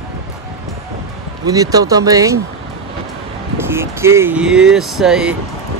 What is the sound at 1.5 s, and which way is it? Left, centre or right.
Speech, centre.